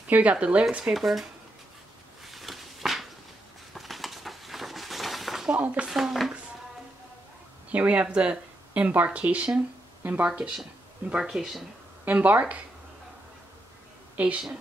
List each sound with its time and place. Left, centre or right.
0.1 s speech: right
0.9 s speech: centre
2.2 s a sound: centre
5.5 s speech: right
5.9 s speech: centre
7.7 s speech: right
11.2 s speech: centre
12.0 s speech: right
14.1 s a woman's voice: right